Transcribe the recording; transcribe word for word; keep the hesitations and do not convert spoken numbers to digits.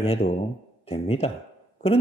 해도 됩니다.